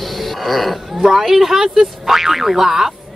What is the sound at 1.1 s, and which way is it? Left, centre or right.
A woman's voice, centre.